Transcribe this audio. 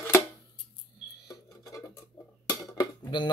The